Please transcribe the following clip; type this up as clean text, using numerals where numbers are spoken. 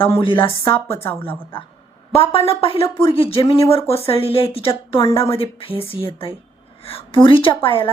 मुलीला साप चावला होता. बापानं पाहिलं, पुरगी जमिनीवर कोसळलेली आहे, तिच्या तोंडामध्ये फेस येत आहे, पुरीच्या पायाला.